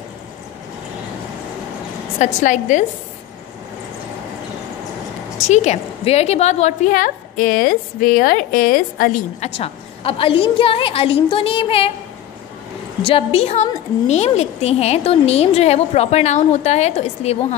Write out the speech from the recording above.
Such like this. ठीक है, where के बाद what we have is, where is Aleem. अच्छा, अब अलीम क्या है? अलीम तो नेम है। जब भी हम नेम लिखते हैं तो नेम जो है वो प्रॉपर नाउन होता है, तो इसलिए वो हम